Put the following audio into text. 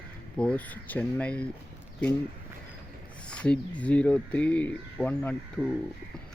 Post Chennai, pin 603112.